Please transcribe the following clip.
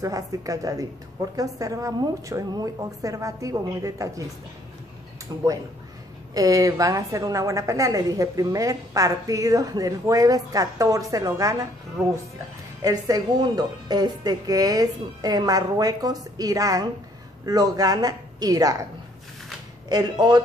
Es así calladito, porque observa mucho, es muy observativo, muy detallista. Bueno, van a hacer una buena pelea. Le dije, primer partido del jueves 14 lo gana Rusia. El segundo, que es Marruecos-Irán, lo gana Irán. El otro